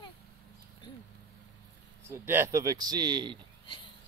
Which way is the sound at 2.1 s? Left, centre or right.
Centre.